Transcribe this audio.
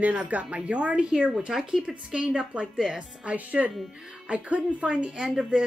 And then I've got my yarn here, which I keep it skeined up like this. I shouldn't. I couldn't find the end of this.